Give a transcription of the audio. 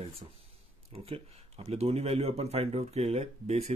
Okay, आपले दोन्ही value आपण फाइंड आउट केलेले आहेत. बेस.